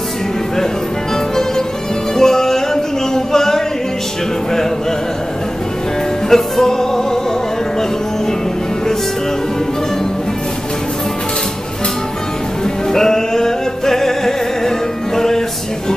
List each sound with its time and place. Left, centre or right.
2.1 s music: centre
6.2 s music: centre
12.9 s music: centre